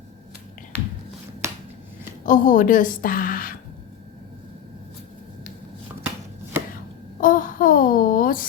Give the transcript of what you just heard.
โอ้โห The Star โอ้โห